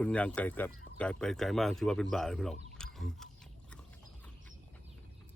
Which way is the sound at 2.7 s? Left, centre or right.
Centre.